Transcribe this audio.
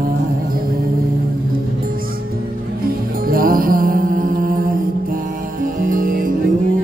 Lahat ay.